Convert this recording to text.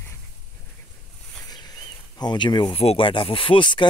Onde meu avô guardava o Fusca.